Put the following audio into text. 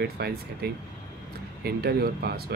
File setting, enter your password.